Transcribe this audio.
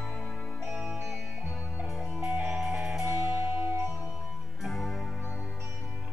(no speech)